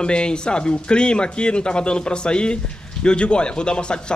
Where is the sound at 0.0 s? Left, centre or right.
Left.